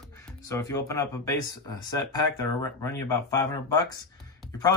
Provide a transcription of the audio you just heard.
So if you open up a base set pack that'll run you about 500 bucks, you're probably